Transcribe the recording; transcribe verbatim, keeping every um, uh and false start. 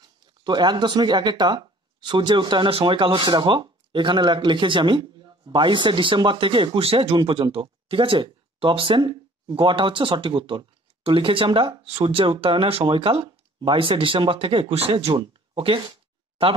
তো এক দশমিক এক একটা সূর্যের উত্তরায়ণের সময়কাল হচ্ছে, দেখো এখানে লিখেছি আমি বাইশে ডিসেম্বর থেকে একুশে জুন পর্যন্ত, ঠিক আছে। তো অপশন গটা হচ্ছে সঠিক উত্তর। তো লিখেছি আমরা সূর্যের উত্তরায়ণের সময়কাল বাইশে ডিসেম্বর থেকে একুশে জুন, ওকে। তারপর।